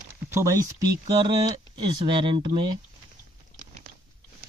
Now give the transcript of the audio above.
तो भाई स्पीकर इस वेरिएंट में।